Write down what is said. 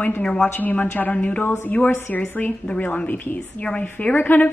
And you're watching me munch out on noodles, you are seriously the real MVPs. You're my favorite kind of